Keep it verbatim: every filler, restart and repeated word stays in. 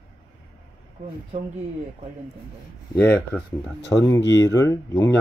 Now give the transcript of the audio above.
그건 전기에 관련된 거예요? 예, 그렇습니다. 전기를 용량.